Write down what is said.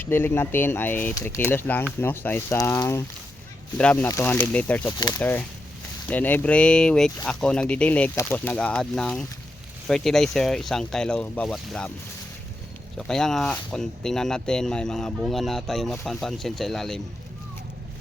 Dilig natin ay 3 kilos lang, no, sa isang drum na 200 liters of water. Then every week ako nagdidilig tapos nag-a-add ng fertilizer, 1 kilo bawat drum. So kaya nga kung tingnan natin, may mga bunga na tayo mapapansin sa ilalim.